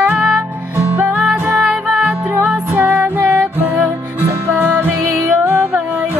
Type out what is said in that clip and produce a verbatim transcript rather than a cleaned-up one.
Pa daj vatro sa neba, zapali ovaj.